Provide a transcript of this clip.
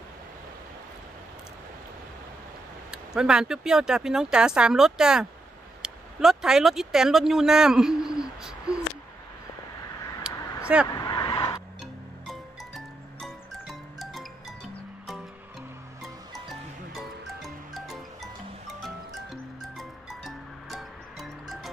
หวานๆ เปรี้ยวๆ จ้ะพี่น้องจ๋า สามรสจ้ะ รถไถ รถอีแตน รถยูน้ำ แซ่บ